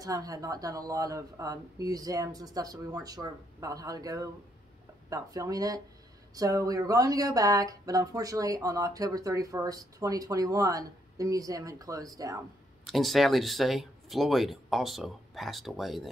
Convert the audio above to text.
Time had not done a lot of museums and stuff, so we weren't sure about how to go about filming it. So we were going to go back, but unfortunately on October 31st, 2021, the museum had closed down. And sadly to say, Floyd also passed away then.